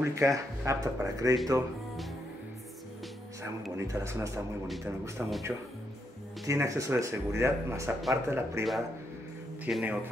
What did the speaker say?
Pública, apta para crédito. Está muy bonita, la zona está muy bonita, me gusta mucho. Tiene acceso de seguridad, más aparte de la privada, tiene otra.